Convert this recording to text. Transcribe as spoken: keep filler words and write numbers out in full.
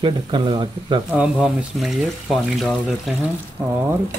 ढक्कन लगा के रख। अब हम इसमें ये पानी डाल देते हैं और।